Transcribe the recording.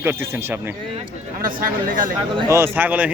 করতেছেন সামনে? আমরা ছাগল লেখা। ও, ছাগলের।